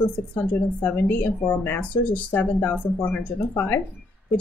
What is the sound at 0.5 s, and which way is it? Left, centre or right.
Speech, left.